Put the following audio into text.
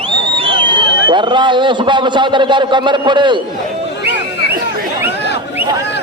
ఎర్రా యేసుబాబు చౌదరి గారు కొమెరపూడి.